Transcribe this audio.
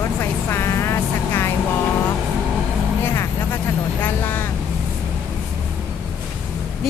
รถไฟฟ้าสกายวอล์ก เนี่ยค่ะ แล้วก็ถนนด้านล่าง